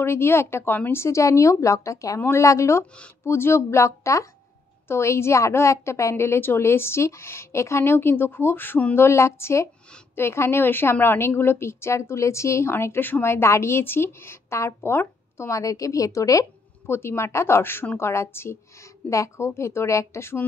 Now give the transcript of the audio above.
করে দিও, একটা কমেন্টসে জানিও ব্লগটা কেমন লাগলো, পুজো ব্লগটা। তো এই যে আরও একটা প্যান্ডেলে চলে এসেছি, এখানেও কিন্তু খুব সুন্দর লাগছে। তো এখানেও এসে আমরা অনেকগুলো পিকচার তুলেছি, অনেকটা সময় দাঁড়িয়েছি, তারপর তোমাদেরকে ভেতরের প্রতিমাটা দর্শন করাচ্ছি। দেখো ভেতরে একটা সুন্দর।